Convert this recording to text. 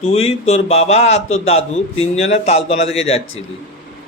তুই, তোর বাবা আর তোর দাদু তিনজনে তালতলা দিকে যাচ্ছিলি।